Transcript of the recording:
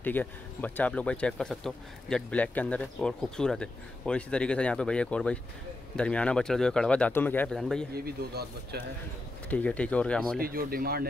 ठीक है। बच्चा आप लोग भाई चेक कर सकते हो, जेट ब्लैक के अंदर है और ख़ूबसूरत है। और इसी तरीके से यहाँ पे भाई एक और भाई दरमियाना बच्चा जो है कड़वा, दांतों में क्या है फैज़ान भाई? ये भी दो दांत बच्चा है। ठीक है, ठीक है। और क्या मोल है? जो डिमांड?